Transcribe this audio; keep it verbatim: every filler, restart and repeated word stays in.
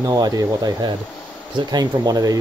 No idea what they had, because it came from one of these.